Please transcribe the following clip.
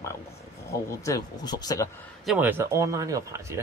係好即係好熟悉啊。因為其實 Online 呢個牌子咧。